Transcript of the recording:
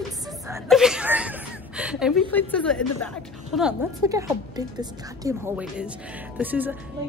And we played SZA in the back. Hold on, let's look at how big this goddamn hallway is. This is.